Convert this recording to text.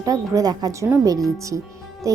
ঘুরে দেখার জন্য বেরিয়েছি। তো।